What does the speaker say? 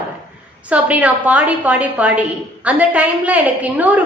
so அப்படி நான் பாடி பாடி பாடி அந்த டைம்ல எனக்கு இன்னொரு